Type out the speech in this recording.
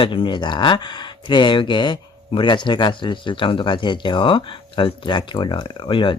줍니다. 그래야 이게 머리가 들어갈 수 있을 정도가 되죠. 덜 이렇게 올려.